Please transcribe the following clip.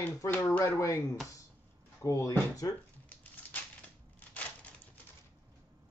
For the Red Wings, goalie insert.